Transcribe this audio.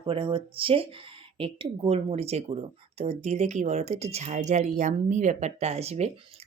তারপরে হচ্ছে একটু গোলমরিচের গুঁড়ো। তো দিলে কী বলতো, একটু ঝাল ঝাল ইয়াম্মি ব্যাপারটা আসবে।